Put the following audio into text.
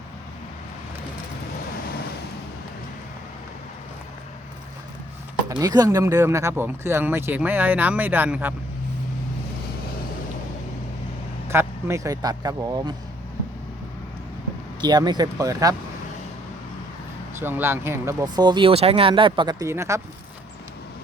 อันนี้เครื่องเดิมๆนะครับผมเครื่องไม่เขกไม่ไอน้ำไม่ดันครับ คลัตช์ไม่เคยตัดครับผม เกียร์ไม่เคยเปิดครับ ช่วงล่างแห้งระบบ4 wheel ใช้งานได้ปกตินะครับ